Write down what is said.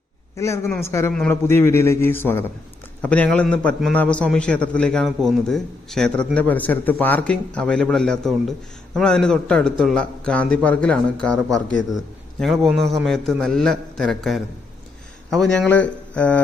എല്ലാവർക്കും നമസ്കാരം. നമ്മുടെ പുതിയ വീഡിയോയിലേക്ക് സ്വാഗതം. അപ്പോൾ ഞങ്ങൾ ഇന്ന് പത്മനാഭസ്വാമി ക്ഷേത്രത്തിലേക്കാണ് പോകുന്നത്. ക്ഷേത്രത്തിന്റെ പരിസരത്ത് പാർക്കിംഗ് അവൈലബിൾ അല്ലാത്തതുകൊണ്ട് നമ്മൾ അതിന് തൊട്ടടുത്തുള്ള ഗാന്ധി പാർക്കിലാണ് കാറ് പാർക്ക് ചെയ്തത്. ഞങ്ങൾ പോകുന്ന സമയത്ത് നല്ല തിരക്കായിരുന്നു. അപ്പോൾ ഞങ്ങൾ